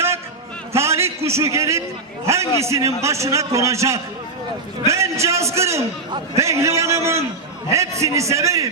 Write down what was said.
Talih kuşu gelip hangisinin başına konacak? Ben cazgırım, pehlivanımın hepsini severim.